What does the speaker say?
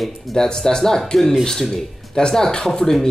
That's not good news to me. That's not comforting me.